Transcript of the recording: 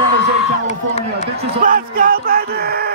Jose, California. This is Let's go, baby!